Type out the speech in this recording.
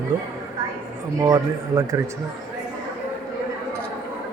అమ్మవారిని అలంకరించిన.